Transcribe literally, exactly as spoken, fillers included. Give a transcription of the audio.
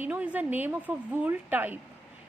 Merino is the name of a wool type.